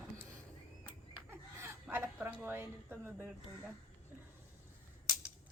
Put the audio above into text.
മലപ്പുറം കോയന്റെ അടുത്തൊന്നും ഇത് കിട്ടൂല.